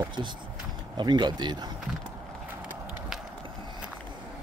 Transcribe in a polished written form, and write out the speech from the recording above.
Just, I think I did.